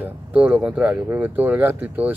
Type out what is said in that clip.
Todo lo contrario, creo que todo el gasto y todo